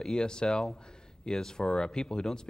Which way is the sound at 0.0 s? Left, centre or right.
Centre.